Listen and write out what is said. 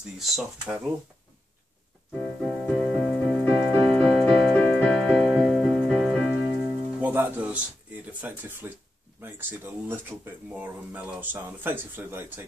The soft pedal. What that does, it effectively makes it a little bit more of a mellow sound, effectively like taking